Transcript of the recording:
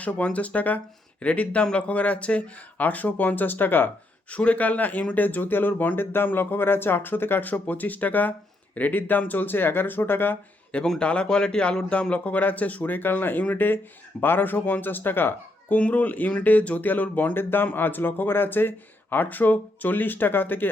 850 টাকা, রেডির দাম লক্ষ্য করা যাচ্ছে 850 টাকা। সুরেকালনা ইউনিটে জ্যোতি আলুর বন্ডের দাম লক্ষ্য করা যাচ্ছে 800 থেকে 825 টাকা, রেডির দাম চলছে 1100 টাকা এবং ডালা কোয়ালিটি আলুর দাম লক্ষ্য করা যাচ্ছে সুরেকালনা ইউনিটে 1250 টাকা। কুমরুল ইউনিটে জ্যোতি আলুর বন্ডের দাম আজ লক্ষ্য করা যাচ্ছে 840 টাকা থেকে।